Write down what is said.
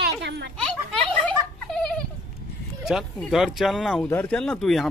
चल उधर चलना, उधर चलना, तू यहाँ।